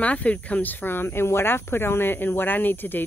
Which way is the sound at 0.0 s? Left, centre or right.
Centre.